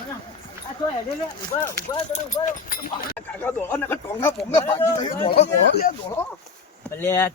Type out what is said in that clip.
આ તો હેડે લે, ઊભા રહો, ઊભા રહો, તમે ઊભા રહો. કાકા, દોડો, નકર ટોંગા પોંગા ભાગી ગયું. દોડો, દોડો લે, દોડો. અલે.